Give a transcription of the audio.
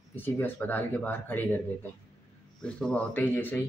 किसी भी अस्पताल के बाहर खड़ी कर देते हैं। फिर सुबह होते ही जैसे ही।